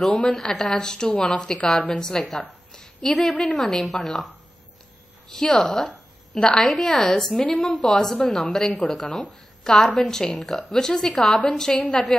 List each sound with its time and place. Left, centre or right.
0.0 s a woman's voice: centre
2.2 s a woman's voice: centre
5.3 s a woman's voice: centre
6.6 s a woman's voice: centre
11.7 s a woman's voice: left